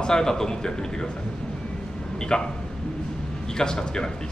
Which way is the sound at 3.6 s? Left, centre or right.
Centre.